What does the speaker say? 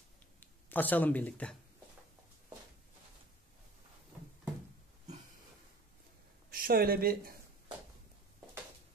Açalım birlikte. Şöyle bir